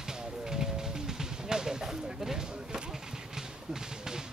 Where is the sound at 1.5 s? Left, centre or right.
Centre.